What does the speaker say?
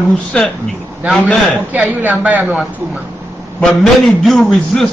Who sent me. Na Amen. wamempokea yule ambaye amewatuma. But many do resist.